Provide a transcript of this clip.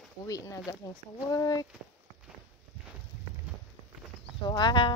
Uwi na galing sa work. So,